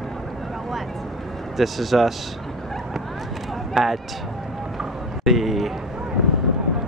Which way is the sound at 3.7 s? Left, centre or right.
Centre.